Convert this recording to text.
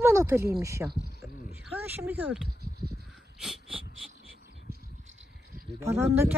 Nataly'ymiş ya. Ha şimdi gördüm. Falandaki.